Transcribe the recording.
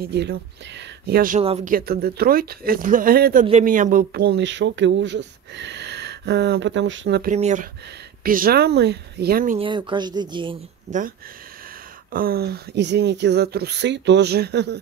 Неделю. Я жила в гетто Детройт. Это для меня был полный шок и ужас. Потому что, например, пижамы я меняю каждый день, да. Извините за трусы тоже.